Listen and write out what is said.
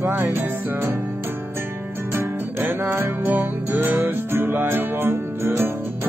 Find the sun. And I wonder, still I wonder.